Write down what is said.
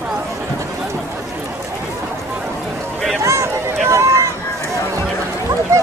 Okay, Amber. Amber.